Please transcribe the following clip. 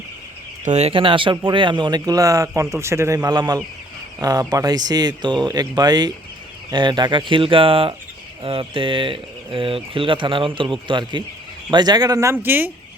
তো এখানে আসার পরে আমি অনেকগুলা কন্ট্রোল শেডের এই মালামাল পাঠাইছি। তো এক ভাই ঢাকা খিলগাঁতে, খিলগাঁও থানার অন্তর্ভুক্ত আর কি। ভাই, জায়গাটার নাম কি?